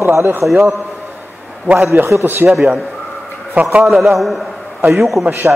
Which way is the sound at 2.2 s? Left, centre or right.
Right.